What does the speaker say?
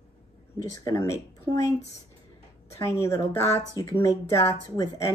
I'm just gonna make points, tiny little dots. You can make dots with